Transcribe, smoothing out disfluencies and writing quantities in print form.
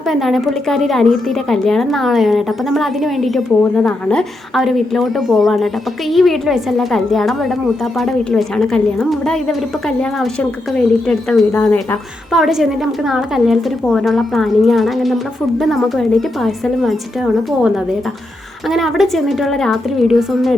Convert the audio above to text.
അപ്പോൾ എന്താണ്, പുള്ളിക്കാരിയുടെ അനിയത്തിയുടെ കല്യാണം നാളെയാണ് കേട്ടോ. അപ്പോൾ നമ്മൾ അതിന് വേണ്ടിയിട്ട് പോകുന്നതാണ്, അവരെ വീട്ടിലോട്ട് പോവാണ് കേട്ടോ. അപ്പോൾ ഈ വീട്ടിൽ വെച്ചല്ല കല്യാണം, ഇവിടെ മൂത്താപ്പാടെ വീട്ടിൽ വെച്ചാണ് കല്യാണം. ഇവിടെ ഇതവരിപ്പോൾ കല്യാണ ആവശ്യങ്ങൾക്കൊക്കെ വേണ്ടിയിട്ട് എടുത്ത വീടാണ് കേട്ടോ. അപ്പോൾ അവിടെ ചെന്നിട്ട് നമുക്ക് നാളെ കല്യാണത്തിന് പോകാനുള്ള പ്ലാനിങ് ആണ്. അങ്ങനെ നമ്മുടെ ഫുഡ് നമുക്ക് വേണ്ടിയിട്ട് പാഴ്സലും വാങ്ങിച്ചിട്ടാണ് പോകുന്നത് കേട്ടോ. അങ്ങനെ അവിടെ ചെന്നിട്ടുള്ള രാത്രി വീഡിയോസൊന്നും